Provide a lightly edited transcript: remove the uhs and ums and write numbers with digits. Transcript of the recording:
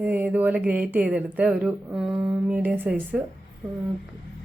ഇതുപോലെ ഗ്രേറ്റ് ചെയ്തെടുത്ത ഒരു മീഡിയം സൈസ്.